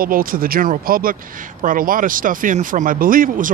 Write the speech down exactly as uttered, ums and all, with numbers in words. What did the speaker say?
To the general public. Brought a lot of stuff in from, I believe it was